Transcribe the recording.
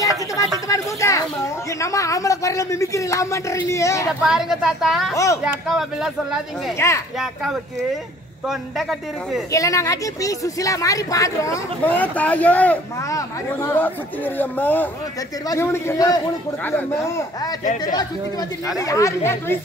சித்தப்பா சித்தப்பான்னு கூப்பிட்ட. என்னம்மா ஆம்பளை குரல மிமிக்ரி இல்லாம பண்ற நீ? இத பாருங்க தாத்தா, என் அக்காவை அப்படிலாம் சொல்லாதீங்க. என் அக்காவுக்கு தொண்டை கட்டி இருக்கு. இல்ல நாங்க அடி பி சுசிலா மாதிரி பாக்குறோம். அம்மா தாயே, சுத்திங்கிறியம்மா, இவனுக்கு என்ன கூலி கொடுத்தியம்மா? தெரு தெருவா சுத்திட்டு வந்து நின்னு யாரு?